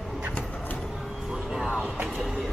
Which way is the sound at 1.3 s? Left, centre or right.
Centre.